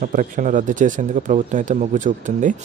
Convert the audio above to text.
పరీక్షలను రద్దు చేసేందుకు ప్రభుత్వం అయితే మొగ్గు చూపుతుంది.